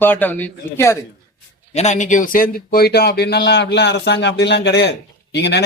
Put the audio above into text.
நிற்காது. ஏன்னா இன்னைக்கு சேர்ந்து போயிட்டோம் அப்படின்னாலாம் அப்படிலாம் அரசாங்கம் அப்படிலாம் கிடையாது. நீங்க.